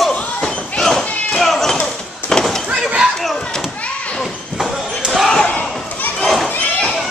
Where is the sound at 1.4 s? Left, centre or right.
Centre.